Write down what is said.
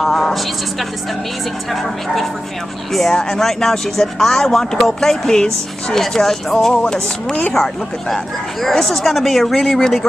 She's just got this amazing temperament, good for families. Yeah, and right now she said, I want to go play, please. She's just, please. Oh, what a sweetheart. Look at that. This is going to be a really, really great.